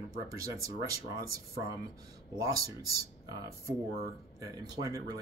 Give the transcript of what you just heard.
Represents the restaurants from lawsuits for employment-related.